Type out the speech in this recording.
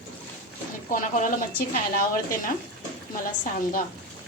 आणि कोणाकोणाला मच्छी खायला आवडते ना, मला सांगा.